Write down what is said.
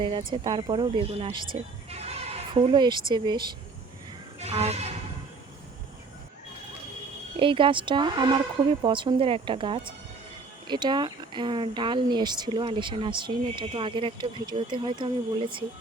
গেছে, তারপরেও বেগুন আসছে, ফুলও এসছে বেশ। আর এই গাছটা আমার খুবই পছন্দের একটা গাছ। এটা ডাল নিয়ে এসেছিলো আলিশা নাসরিন, এটা তো আগের একটা ভিডিওতে হয়তো আমি বলেছি।